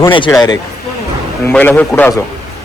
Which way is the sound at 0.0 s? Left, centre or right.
Centre.